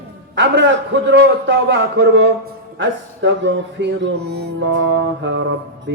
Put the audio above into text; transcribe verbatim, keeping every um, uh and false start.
আমরা ক্ষুদ্র তওবা করব। আস্তাগফিরুল্লাহ রাব্বি।